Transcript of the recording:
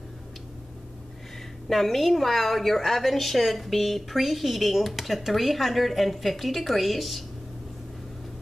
Now, meanwhile, your oven should be preheating to 350 degrees.